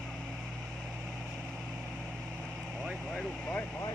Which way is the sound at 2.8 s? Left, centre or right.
Centre.